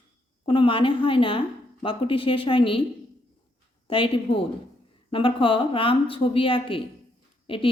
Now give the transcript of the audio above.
কোনো মানে হয় না, বাক্যটি শেষ হয়নি, তাই এটি ভুল। নাম্বার খ, রাম ছবি আঁকে, এটি।